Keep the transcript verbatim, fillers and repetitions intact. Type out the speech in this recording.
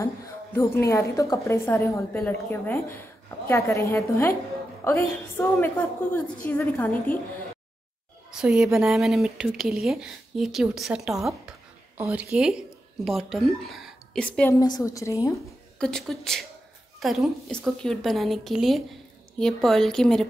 धूप नहीं आ रही तो कपड़े सारे हॉल पे लटके हुए हैं, अब क्या करें, हैं तो हैं। ओके सो मेरे को आपको कुछ चीज़ें दिखानी थी। सो, ये बनाया मैंने मिट्ठू के लिए ये क्यूट सा टॉप और ये बॉटम। इस पर अब मैं सोच रही हूँ कुछ कुछ करूँ इसको क्यूट बनाने के लिए। ये पर्ल की मेरे।